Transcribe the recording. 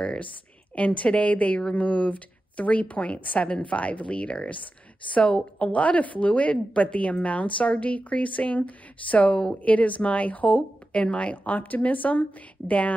And today they removed 3.75 liters. So a lot of fluid, but the amounts are decreasing. So it is my hope and my optimism that